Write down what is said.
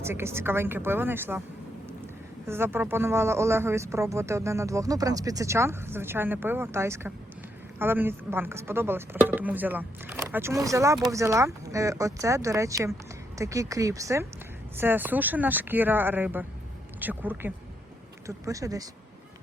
Це якесь цікавеньке пиво знайшла. Запропонувала Олегові спробувати одне на двох. Ну, в принципі, це чанг, звичайне пиво, тайське. Але мені банка сподобалась, просто тому взяла. А чому взяла? Бо взяла оце, до речі, такі кріпси. Це сушена шкіра риби. Чи курки. Тут пише десь.